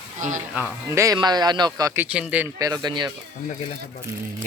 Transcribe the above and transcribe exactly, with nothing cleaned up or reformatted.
Hindi, ah, hindi ma- ano, ka- kitchen din, pero ganyan. Ang lagay lang sa bag. Mm.